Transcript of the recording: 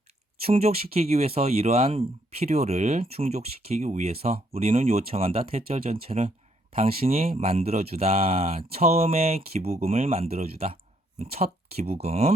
충족시키기 위해서, 이러한 필요를 충족시키기 위해서 우리는 요청한다. that절 전체를 당신이 만들어주다. 처음에 기부금을 만들어주다. 첫 기부금.